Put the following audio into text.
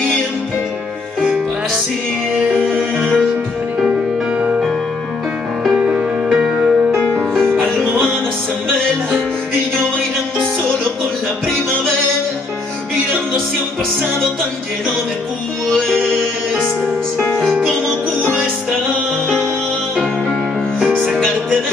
Siempre, para siempre. Almohadas en vela y yo bailando solo con la primavera, mirando hacia un pasado tan lleno de cuestas, como cuesta sacarte de